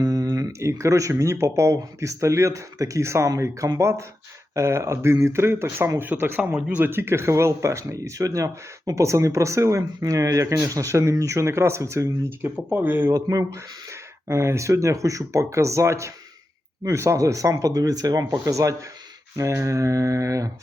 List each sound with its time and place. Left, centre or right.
0.0 s a sound: right
0.6 s speech: right
12.6 s speech: right
13.1 s speech: right